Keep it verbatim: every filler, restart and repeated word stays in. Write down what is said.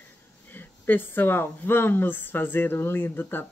Pessoal, vamos fazer um lindo tapete.